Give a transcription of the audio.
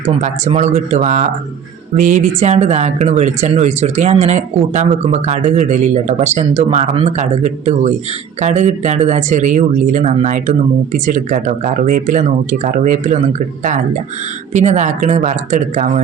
ഉപ്പും പച്ചമുളക് ഇട്ട് വേവിച്ചാണ്ട് ഇതാക്കണ വെളിച്ചെണ്ണ ഒഴിച്ചു കൊടുത്ത്. ഞാൻ അങ്ങനെ കൂട്ടാൻ വെക്കുമ്പോൾ കടുക് ഇടലില്ല കേട്ടോ. പക്ഷെ എന്തോ മറന്ന് കടുക് ഇട്ട് പോയി. കടുക് ഇട്ടാണ്ട് ഇതാ ചെറിയ ഉള്ളിയിൽ നന്നായിട്ടൊന്ന് മൂപ്പിച്ചെടുക്കുക കേട്ടോ. കറിവേപ്പില നോക്കി, കറിവേപ്പില ഒന്നും കിട്ടാനില്ല. പിന്നെ ഇതാക്കണ് വറുത്തെടുക്കാൻ.